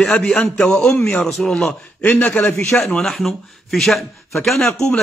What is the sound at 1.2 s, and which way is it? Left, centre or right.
Speech, centre.